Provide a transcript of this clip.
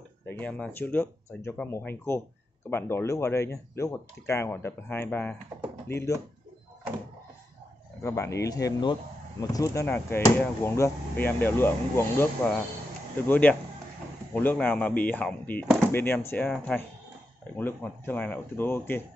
Để anh em chứa nước dành cho các mùa hanh khô. Các bạn đổ nước vào đây nhé, nước cái ca khoảng tầm 2-3 lít nước. Các bạn ý thêm nốt một chút nữa là cái guồng nước. Bên em đều lựa guồng nước và tương đối đẹp. Guồng nước nào mà bị hỏng thì bên em sẽ thay. Đấy, guồng nước còn trước này là tương đối ok.